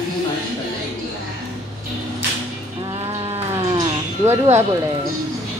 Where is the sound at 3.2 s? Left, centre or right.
Right.